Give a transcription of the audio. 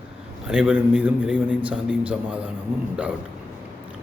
அனைவரின் மீதும் இறைவனின் சாந்தியும் சமாதானமும் உண்டாகட்டும்.